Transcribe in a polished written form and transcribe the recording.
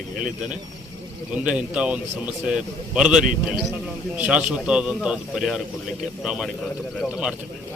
ಹೇಳಿದ್ದೇನೆ. ಮುಂದೆ ಇಂಥ ಒಂದು ಸಮಸ್ಯೆ ಬರದ ರೀತಿಯಲ್ಲಿ ಶಾಶ್ವತವಾದಂಥ ಒಂದು ಪರಿಹಾರ ಕೊಡಲಿಕ್ಕೆ ಪ್ರಾಮಾಣಿಕವಾದ ಪ್ರಯತ್ನ ಮಾಡ್ತೇವೆ.